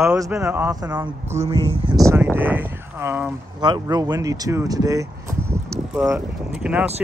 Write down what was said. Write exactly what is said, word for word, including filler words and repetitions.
Uh, it's been an off and on gloomy and sunny day. Um, a lot real windy too today, but you can now see.